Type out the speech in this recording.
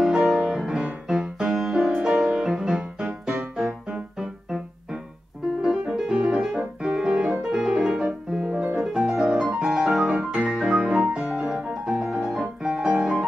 (no speech)